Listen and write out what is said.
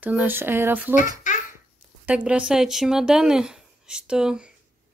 Это наш Аэрофлот так бросает чемоданы, что.